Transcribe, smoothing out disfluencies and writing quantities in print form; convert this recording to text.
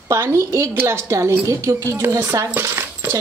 पानी 1 गिलास डालेंगे क्योंकि जो है साग।